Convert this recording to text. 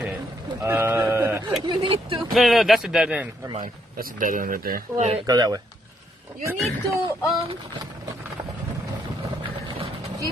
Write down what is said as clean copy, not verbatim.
You need to. No, that's a dead end. Never mind. That's a dead end right there. What? Yeah, go that way. You need to.